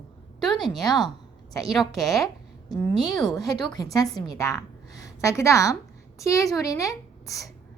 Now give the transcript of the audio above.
또는요. 자, 이렇게 new 해도 괜찮습니다. 자, 그 다음 T의 소리는 t.